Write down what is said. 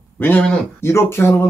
왜냐면은 이렇게 하는 건